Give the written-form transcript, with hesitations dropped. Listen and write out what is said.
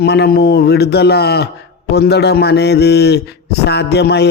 మనము విడుదల పొందడం అనేది సాధ్యమయ్యే.